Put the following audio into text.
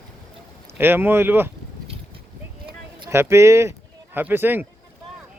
ಏ ಅಮ್ಮು, ಇಲ್ಲಿ ಬಾ. Happy happy Singh.